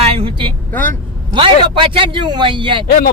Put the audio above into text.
આવ્યું તે. ત્રણ. વાય તો પાછા જેવું વાય યાર. એ.